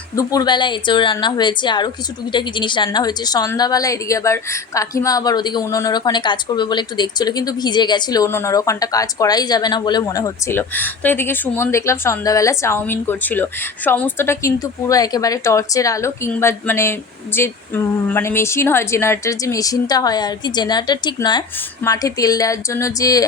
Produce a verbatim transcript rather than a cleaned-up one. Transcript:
দুপুরবেলা এঁচোড় রান্না হয়েছে, আরও কিছু টুকিটাকি জিনিস রান্না হয়েছে। সন্ধ্যাবেলা এদিকে আবার কাকিমা আবার ওদিকে উনুনের ওখানে কাজ করবে বলে একটু দেখছিলো, কিন্তু ভিজে গেছিলো উনুনের ওখানটা, কাজ করাই যাবে না বলে মনে হচ্ছিলো। তো এদিকে সুমন দেখলাম সন্ধ্যাবেলা চাউমিন করছিল। সমস্তটা কিন্তু পুরো একেবারে টর্চের আলো কিংবা মানে যে মানে মেশিন হয়, জেনারেটর যে মেশিনটা হয় আর কি, জেনারেটর ঠিক নয়, মাঠে তেল দেওয়ার জন্য যে।